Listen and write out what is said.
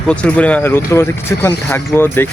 প্রচুর পরিমাণে রৌদ্র পড়ছে, কিছুক্ষণ থাকবো দেখি।